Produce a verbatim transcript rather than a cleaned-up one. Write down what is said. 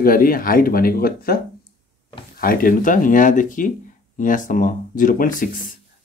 गरी हाइट भनेको कति त? हाइट हेर्नु त, यहाँदेखि यहाँसम्म zero point six.